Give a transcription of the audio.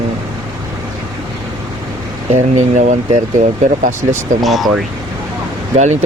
Earning na 131, pero cashless to, mga tol. Galing to.